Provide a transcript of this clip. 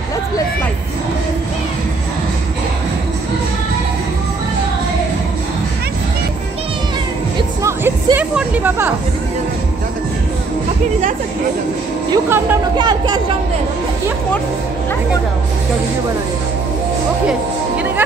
Let's play slide. It's not, it's safe only, Baba. अकेले जा सकते हैं। You come down, okay? I'll catch down there. Okay? ये phone. इसका video बना। Okay. गिरेगा।